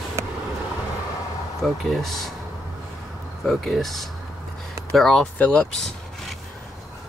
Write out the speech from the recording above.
Focus. Focus. They're all Philips.